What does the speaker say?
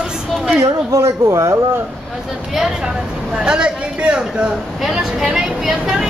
E eu não falei com ela. Estás a ver? Ela é que inventa. Ela inventa, ela.